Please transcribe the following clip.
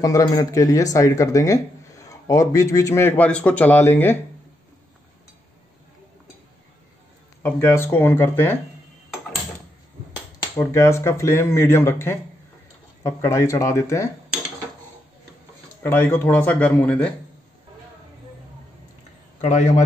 15 minute के लिए side कर देंगे और बीच-बीच में एक बार इसको चला लेंगे। अब गैस को ऑन करते हैं और गैस का फ्लेम मीडियम रखें। अब कढ़ाई चढ़ा देते हैं। कढ़ाई को थोड़ा सा गर्म होने दें। कढ़ाई हमारी।